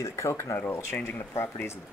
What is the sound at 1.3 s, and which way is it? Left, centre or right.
Speech, left.